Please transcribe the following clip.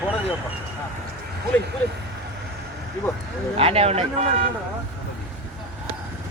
ఆనే ఉన్నాయి.